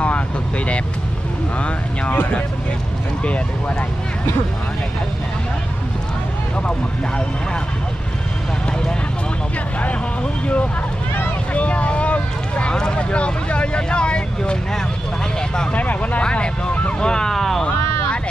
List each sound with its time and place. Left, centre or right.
1.6 s speech: left
11.5 s speech: left
15.7 s speech: left
16.2 s speech: left
17.1 s vehicle: centre